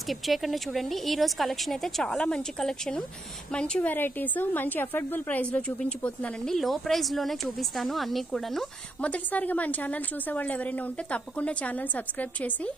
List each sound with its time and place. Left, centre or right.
0.1 s a woman's voice: centre
3.5 s a woman's voice: left
3.8 s a woman's voice: left
5.4 s a woman's voice: left
6.6 s a woman's voice: centre
9.0 s a woman's voice: left